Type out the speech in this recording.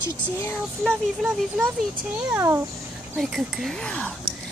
Your tail, fluffy, fluffy, fluffy tail. What a good girl.